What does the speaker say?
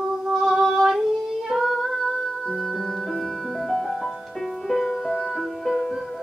Gloria.